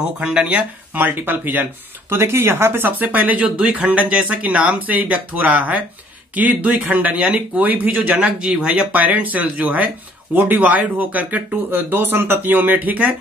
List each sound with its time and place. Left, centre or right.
0.2 s speech: right
0.5 s speech: right
2.0 s speech: right
8.2 s speech: right